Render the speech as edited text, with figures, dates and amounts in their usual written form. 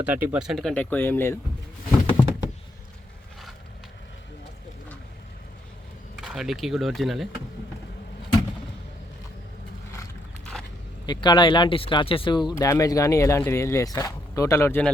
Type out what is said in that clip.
30% కంటే ఎక్కువ ఏం లేదు. ఆ డిక్కీ కూడా ఒరిజినలే. ఎక్కడ ఎలాంటి స్క్రాచెస్, డ్యామేజ్ కానీ ఎలాంటిది ఏం లేదు sir. Total original.